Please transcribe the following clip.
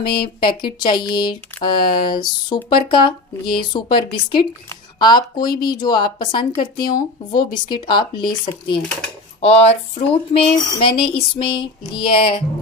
हमें पैकेट चाहिए सुपर का, ये सुपर बिस्किट। आप कोई भी जो आप पसंद करते हो वो बिस्किट आप ले सकते हैं। और फ्रूट में मैंने इसमें लिया है।